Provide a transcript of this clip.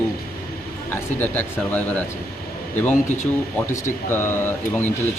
Acid attack survivor আছে এবং কিছু অটিস্টিক এবং ইন্টেলেকচুয়াল।